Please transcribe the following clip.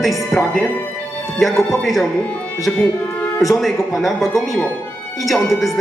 Tej sprawie, Jago powiedział mu, że żona jego pana była go miłą. Idzie on do.